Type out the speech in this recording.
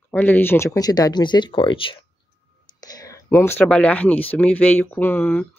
Olha ali, gente, a quantidade, misericórdia. Vamos trabalhar nisso. Me veio com.